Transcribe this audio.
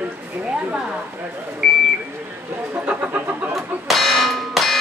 Stand by.